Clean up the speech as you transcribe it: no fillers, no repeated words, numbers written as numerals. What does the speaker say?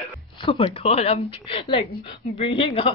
Oh my god, I'm like bringing up.